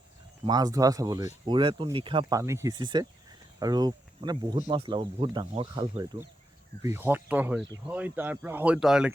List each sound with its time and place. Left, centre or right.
0.4 s speech: centre